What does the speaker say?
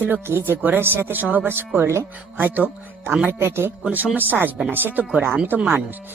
কি যে ঘোড়ার সাথে সহবাস করলে হয়তো আমার পেটে কোনো সমস্যা আসবে না, সে তো ঘোড়া, আমি তো মানুষ।